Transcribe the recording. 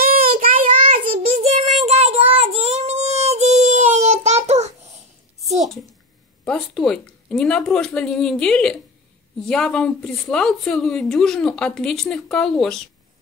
Постой, не на прошлой ли неделе я вам прислал целую дюжину отличных калош?